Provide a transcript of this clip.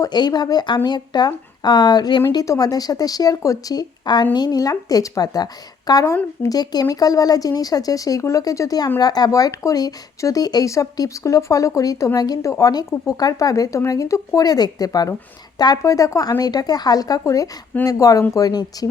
এইভাবে আমি একটা রেমেডি তোমাদের সাথে শেয়ার করছি। আর নিয়ে নিলাম তেজপাতা, কারণ যে কেমিক্যালওয়ালা জিনিস আছে সেইগুলোকে যদি আমরা অ্যাভয়েড করি, যদি এইসব টিপসগুলো ফলো করি, তোমরা কিন্তু অনেক উপকার পাবে, তোমরা কিন্তু করে দেখতে পারো। তারপরে দেখো আমি এটাকে হালকা করে গরম করে নিচ্ছি।